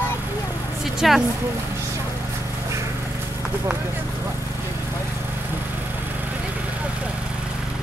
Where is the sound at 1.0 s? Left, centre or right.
Centre.